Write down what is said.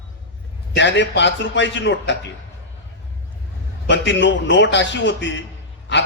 त्याने 5 रुपयाची नोट टाकली, पण ती नोट अशी होती.